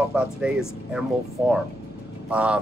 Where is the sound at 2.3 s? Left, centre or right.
Centre.